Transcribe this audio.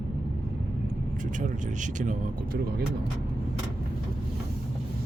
주차를 저리 시켜놔갖고 들어가겠나?